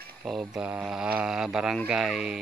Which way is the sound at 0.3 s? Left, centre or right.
Centre.